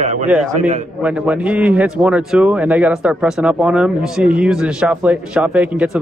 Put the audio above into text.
Yeah, I mean, when he hits one or two and they got to start pressing up on him, you see he uses his shot fake and gets to